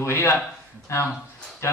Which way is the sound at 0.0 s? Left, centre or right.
Left.